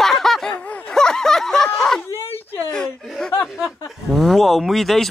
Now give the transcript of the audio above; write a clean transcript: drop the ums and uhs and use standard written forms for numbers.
Jeetje. Wow, moet je deze